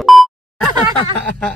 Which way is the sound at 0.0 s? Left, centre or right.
Centre.